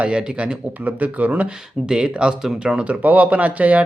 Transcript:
या ठिकाणी उपलब्ध करून देत असतो मित्रांनो. तर पाहू आपण आजच्या या.